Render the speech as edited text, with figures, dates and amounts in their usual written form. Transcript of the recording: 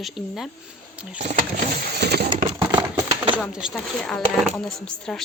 Też inne. Jeszcze pokażę. Użyłam też takie, ale one są strasznie.